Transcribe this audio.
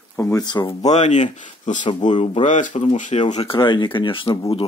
Помыться в бане, за собой убрать, потому что я уже крайне, конечно, буду.